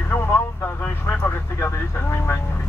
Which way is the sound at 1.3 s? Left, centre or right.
Left.